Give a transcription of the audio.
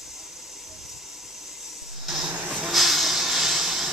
(no speech)